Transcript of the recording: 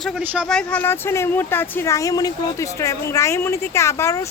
আশা করি সবাই ভালো আছেন। এই মুহূর্তে আছি রাহিমণি ক্লথ স্টোর এবং রাহিমণি থেকে আবারও।